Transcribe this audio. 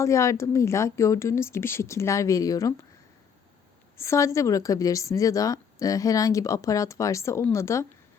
Yardımıyla gördüğünüz gibi şekiller veriyorum. Sade de bırakabilirsiniz ya da herhangi bir aparat varsa onunla da.